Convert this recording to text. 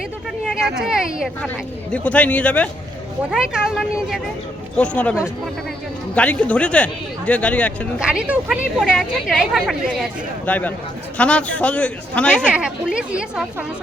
এই দুটো নিয়ে গেছে ইয়ে থানায়। দিয়ে কোথায় নিয়ে যাবে? কোথায় কালনা নিয়ে যাবে। পোস্টমর্টমে। পোস্টমর্টমের জন্য। গাড়ি কি ধরেছে যে গাড়ি অ্যাক্সিডেন্ট? গাড়ি তো ওখানেই পড়ে আছে, ড্রাইভার পালিয়ে গেছে। ড্রাইভার থানার থানায় হ্যাঁ, পুলিশ ইয়ে সব সঙ্গে।